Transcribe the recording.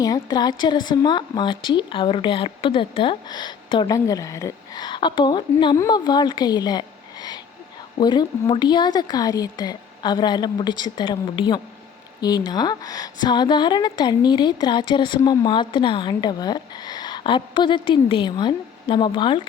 திராட்சரசமாக மாற்றி அவருடைய அற்புதத்தை தொடங்குறாரு. அப்போது நம்ம வாழ்க்கையில் ஒரு முடியாத காரியத்தை அவரால் முடிச்சு தர முடியும். ஏன்னா சாதாரண தண்ணீரே திராட்சரசமாக மாற்றின ஆண்டவர் அற்புதத்தின் தேவன் நம்ம வாழ்க்கை.